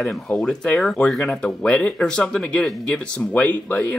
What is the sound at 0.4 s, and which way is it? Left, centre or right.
Speech, centre.